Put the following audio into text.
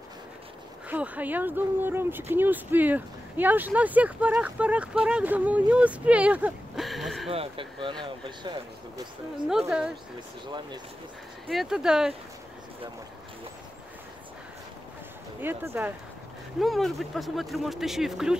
Фу, а я уж думала, Ромчик, не успею. Я уж на всех парах, парах, парах думала, не успею. Москва, как бы она большая, но с другой стороны. Ну да. Если желание есть, Это да. Всегда можно приехать. Это да. Ну, может быть, посмотрим, может, еще и включим.